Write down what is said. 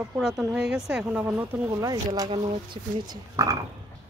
পুরাতন হয়ে গেছে, এখন আবার নতুনগুলো এই যে লাগানো হচ্ছে নিচে।